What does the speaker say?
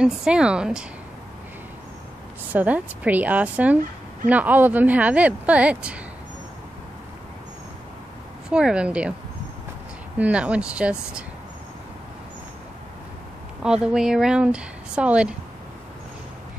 And sound. So that's pretty awesome. Not all of them have it, but 4 of them do. And that one's just all the way around solid.